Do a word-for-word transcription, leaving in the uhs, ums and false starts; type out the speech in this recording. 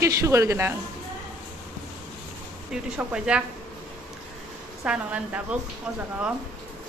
Sugar gwnang. Duty sok paijak. Cha nwngnani tabuk o jaga o.